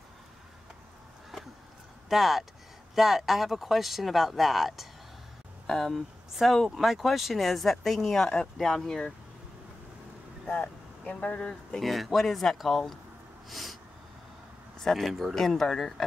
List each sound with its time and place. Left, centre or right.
1.3 s a sound: centre
2.0 s speech: centre
10.5 s speech: centre
11.8 s speech: centre
13.5 s a sound: centre
14.8 s speech: centre